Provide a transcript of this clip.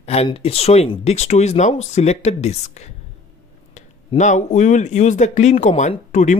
And it's showing disk2 is now selected disk. Now we will use the clean command to